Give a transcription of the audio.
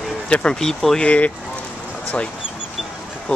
Different people here. It's like people.